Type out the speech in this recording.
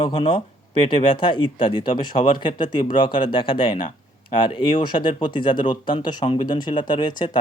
ঘন পেটে ব্যথা ইত্যাদি। তবে সবার ক্ষেত্রে তীব্র আকারে দেখা দেয় না। আর এই ঔষধের প্রতি যাদের অত্যন্ত সংবেদনশীলতা রয়েছে।